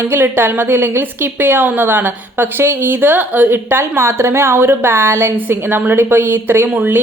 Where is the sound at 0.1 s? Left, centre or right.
Right.